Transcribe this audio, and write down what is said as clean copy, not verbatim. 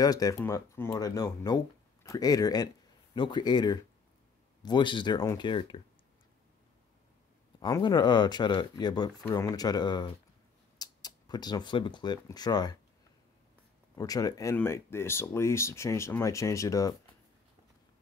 Does that from what I know. No creator voices their own character. I'm gonna try to, yeah, but for real, I'm gonna try to put this on FlipaClip and try. Or try to animate this at least. I might change it up.